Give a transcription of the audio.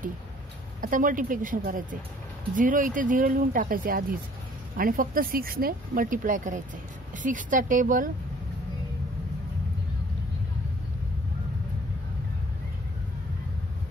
आता मल्टिप्लिकेशन करायचे. 0 इथे 0 लिहून टाकायचे आधीच आणि फक्त 6ने मल्टिप्लाय करायचे. 6चा टेबल.